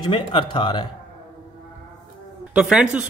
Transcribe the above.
में अर्थ आ रहा है। तो फ्रेंड्स, उस